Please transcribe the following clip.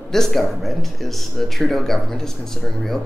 This government, the Trudeau government, is considering reopening.